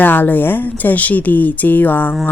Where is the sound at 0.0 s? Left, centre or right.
Left.